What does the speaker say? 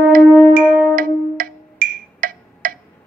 (no speech)